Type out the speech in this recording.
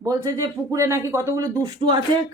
বলছে যে পুকুরে নাকি কতগুলো দুষ্টু আছে।